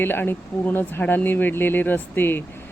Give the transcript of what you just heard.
आणि पूर्ण झाडांनी वेढलेले रस्ते.